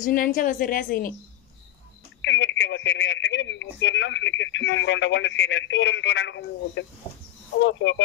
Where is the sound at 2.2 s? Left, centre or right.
Left.